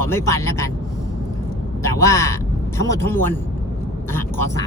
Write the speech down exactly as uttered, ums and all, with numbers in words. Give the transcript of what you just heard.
ไม่ฟันแล้วกัน แต่ว่าทั้งหมดทั้งมวล นะฮะขอสาม